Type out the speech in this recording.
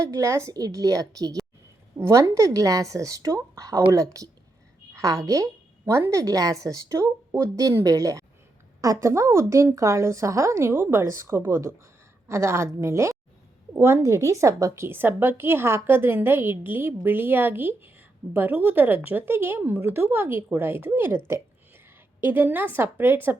Glass idli ಅಕ್ಕಿಗೆ 1 ಗ್ಲಾಸಷ್ಟು ಅವಲಕ್ಕಿ, ಹಾಗೆ 1 ಗ್ಲಾಸಷ್ಟು ಉದ್ದಿನಬೇಳೆ ಅಥವಾ ಉದ್ದಿನ ಕಾಳು ಸಹ ನೀವು ಬಳಸ್ಕೋಬೋದು. ಅದಾದಮೇಲೆ ಒಂದು ಹಿಡಿ ಸಬ್ಬಕ್ಕಿ. ಸಬ್ಬಕ್ಕಿ ಹಾಕೋದ್ರಿಂದ ಇಡ್ಲಿ ಬಿಳಿಯಾಗಿ ಬರುವುದರ ಜೊತೆಗೆ ಮೃದುವಾಗಿ ಕೂಡ ಇದು ಇರುತ್ತೆ. ಇದನ್ನು ಸಪ್ರೇಟ್.